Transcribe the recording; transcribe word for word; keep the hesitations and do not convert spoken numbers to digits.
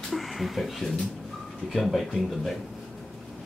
Infection, he kept biting the back.